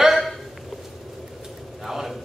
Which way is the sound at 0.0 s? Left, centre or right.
Centre.